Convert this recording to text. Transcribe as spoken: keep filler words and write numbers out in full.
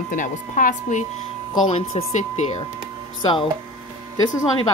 That was possibly going to sit there. So this is only about